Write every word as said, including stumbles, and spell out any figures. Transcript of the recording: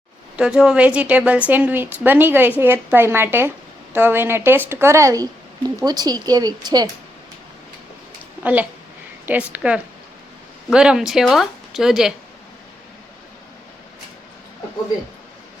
તો જો vegetable sandwich બની ગઈ છે હેતભાઈ માટે, તો હવે એને ટેસ્ટ કરાવી ને પૂછી કેવી છે. અલે, ટેસ્ટ કર. ગરમ છે હો, જોજે. કોબી.